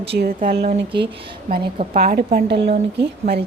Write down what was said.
జీవితాల్లోనికి, మన యొక్క పాడి పంటల్లోనికి మరి.